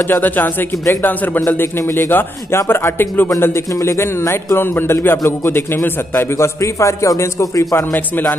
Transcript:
ज्यादा चांस है कि break dancer bundle देखने मिलेगा, यहाँ पर Arctic blue bundle देखने मिलेगा, night clone bundle भी आप लोगों को देखने मिल सकता है। Because free fire की ऑडियंस को free fire max में लाने।